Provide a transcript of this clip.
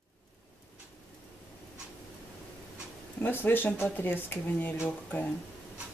Мы слышим потрескивание легкое.